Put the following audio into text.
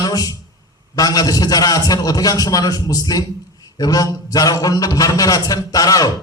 মানুষ বাংলাদেশে যারা আছেন অধিকাংশ মানুষ মুসলিম, এবং যারা অন্য ধর্মের আছেন তারাও।